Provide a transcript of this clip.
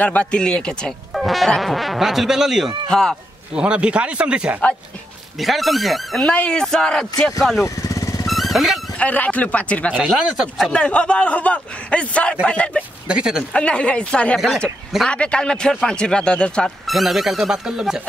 अगरबत्ती लिए के छै, राखू। 5 रुपया ल लियो। हाँ। तू हमरा भिखारी समझै छै? भिखारी समझै छै? नहीं सर, चेक कर लू। निकल। राख लू 5 रुपया सर। ला ने सब। नहीं हो बाबू, हो बाबू सर, 5 रुपया। देखै छै। नहीं नहीं सर, हे 5 आबे काल में फिर 5 रुपया दे देब सर। फेर आबे काल के बात कर लेबै।